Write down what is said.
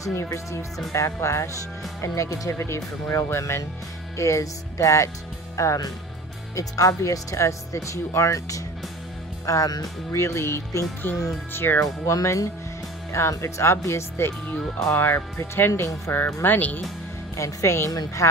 You've received some backlash and negativity from RealWomen is that it's obvious to us that you aren't really thinking that you're a woman. It's obvious that you are pretending for money and fame and power.